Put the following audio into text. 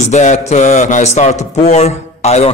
That I start to pour, I don't